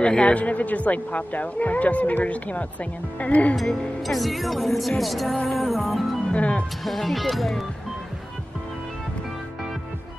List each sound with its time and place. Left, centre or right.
0.0 s speech: left
4.0 s speech: centre
5.5 s music: centre
6.3 s speech: left
6.8 s speech: centre